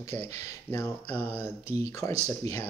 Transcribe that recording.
Okay, now the cards that we have.